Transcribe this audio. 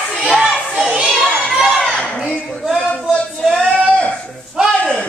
Meet the ground, foot in the air. Higher.